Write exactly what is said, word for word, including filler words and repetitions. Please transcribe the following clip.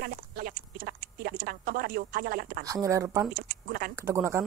Layar dicentang, tidak dicentang, tombol radio, hanya layar depan. Hanya layar depan. Dicentang, gunakan. Kita gunakan.